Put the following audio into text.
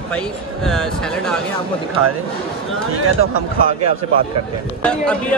भाई सैलड आ गया, आपको दिखा दें, ठीक है। तो हम खा के आपसे बात करते हैं। अभी।